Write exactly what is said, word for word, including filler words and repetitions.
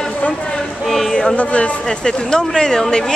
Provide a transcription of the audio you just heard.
Entonces, y entonces, este, tu nombre, de dónde vienes.